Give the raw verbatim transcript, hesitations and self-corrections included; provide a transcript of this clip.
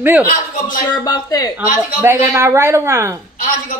Middle. You sure about that? I'm, baby, am I right or wrong? Audrey gonna